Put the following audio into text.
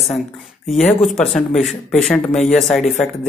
यह कुछ percent patient में यह साइड इफेक्ट।